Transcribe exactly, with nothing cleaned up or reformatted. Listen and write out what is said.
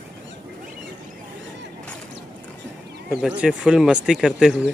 बच्चे फुल मस्ती करते हुए।